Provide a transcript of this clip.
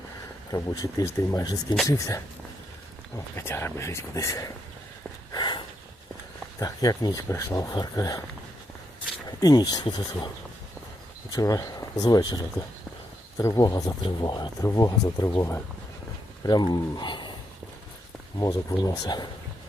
Робочий тиждень майже скінчився. От котяра біжить кудись. Так, як ніч пройшла у Харкові. І ніч тьфу-тьфу-тьфу. Вчора з вечора то тривога за тривогою, тривога за тривогою. Прям мозок виносить.